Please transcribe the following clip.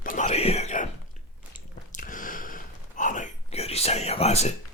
Bunları yiyor. Hani görürsen ya bazı.